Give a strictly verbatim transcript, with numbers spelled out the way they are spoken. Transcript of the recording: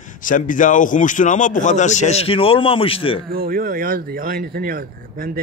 Sen bir daha okumuştun ama bu kadar seçkin olmamıştı. Yo yo yazdı. Aynısını yazdı. Ben de.